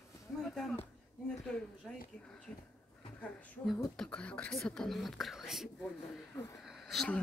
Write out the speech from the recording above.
Мы там и на той лужайке очень хорошо. И вот такая красота нам открылась. Шли.